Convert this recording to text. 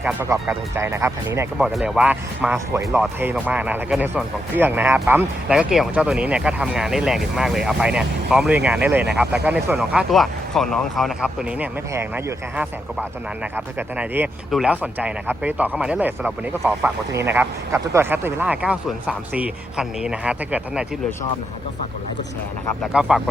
การประกอบการตัดสินใจนะครับคันนี้เนี่ยก็บอกได้เลยว่ามาสวยหล่อเท่มากๆนะแล้วก็ในส่วนของเครื่องนะฮะปั๊มแล้วก็เกียร์ของเจ้าตัวนี้เนี่ยก็ทำงานได้แรงดีมากเลยเอาไปเนี่ยพร้อมลุยงานได้เลยนะครับแล้วก็ในส่วนของค่าตัวของน้องเขานะครับตัวนี้เนี่ยไม่แพงนะอยู่แค่500,000กว่าบาทเท่านั้นนะครับถ้าเกิดท่านใดที่ดูแล้วสนใจนะครับก็ติดต่อเข้ามาได้เลยสำหรับวันนี้ก็ขอฝากไว้ที่นี้นะครับกับเจ้าตัว Caterpillar 903C คันนี้นะฮะถ้าเกิดท่านใดที่ดูชอบนะฮะก็ฝากกดไลค์กดแชร์นะครับแล้วก็ฝากกด